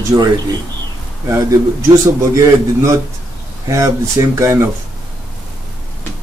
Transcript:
Majority. The Jews of Bulgaria did not have the same kind of